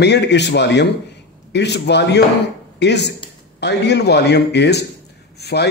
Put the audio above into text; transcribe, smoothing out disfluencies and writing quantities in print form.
Measured its volume. Its volume is, ideal volume is 5.